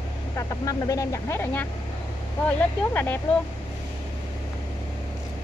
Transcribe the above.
Cả cặp mâm là bên em dặm hết rồi nha. Rồi lên trước là đẹp luôn.